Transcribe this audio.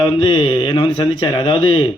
வந்து என்னை வந்து சந்தித்தார். அதாவது